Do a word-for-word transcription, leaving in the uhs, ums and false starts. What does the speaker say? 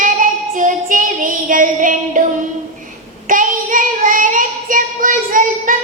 വരച്ചു ചെവികൾ രണ്ടും, കൈകൾ വരച്ചപ്പോൾ സ്വൽപ്പം.